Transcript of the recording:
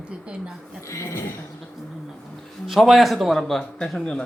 কই না, এত। সবাই আছে তোমার আব্বা, টেনশন নিও না।